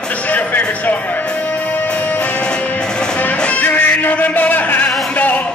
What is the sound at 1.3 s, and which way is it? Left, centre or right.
Music, left.